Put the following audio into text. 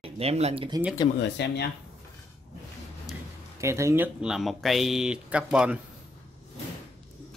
Đem lên cái thứ nhất cho mọi người xem nha. Cây thứ nhất là một cây carbon.